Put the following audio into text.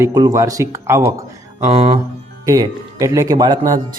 કુલ વાર્ષિક આવક એ એટલે કે બાળકના.